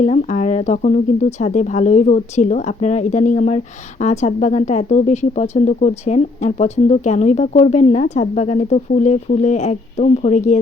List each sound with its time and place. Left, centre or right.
0.0 s speech: left